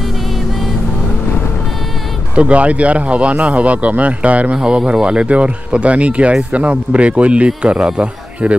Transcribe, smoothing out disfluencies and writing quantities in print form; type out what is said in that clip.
तो गाइस यार हवा ना हवा कम है, टायर में हवा भरवा लेते, और पता नहीं क्या है इसका ना brake oil leak कर रहा था। ये देखो।